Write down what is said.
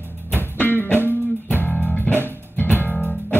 (no speech)